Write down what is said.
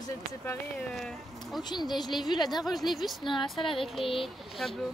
Vous êtes séparés? Aucune idée, je l'ai vu, la dernière fois que je l'ai vu, c'était dans la salle avec les tableaux.